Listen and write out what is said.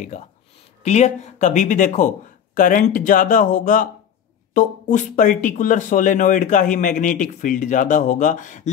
Clear? कभी भी देखो करंट ज्यादा होगा तो उस पर्टिकुलर सोलेनॉइड का ही मैग्नेटिक फील्ड ज्यादा होगा।